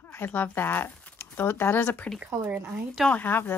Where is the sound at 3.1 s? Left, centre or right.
Left.